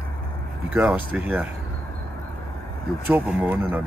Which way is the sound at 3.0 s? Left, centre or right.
Centre.